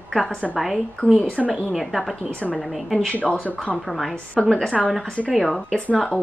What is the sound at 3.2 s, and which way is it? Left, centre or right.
Speech, left.